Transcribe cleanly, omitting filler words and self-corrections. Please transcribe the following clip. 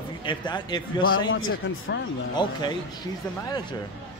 If you're saying But I want to confirm that. Okay, she's the manager.